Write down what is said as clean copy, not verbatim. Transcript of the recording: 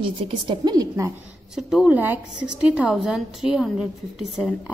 जैसे कि स्टेप में लिखना है। सो 2,60,357।